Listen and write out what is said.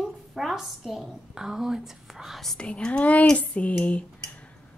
Frosting. Oh, it's frosting. I see.